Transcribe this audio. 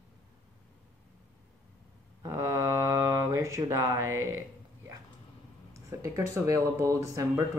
Where should I? Yeah. So tickets available December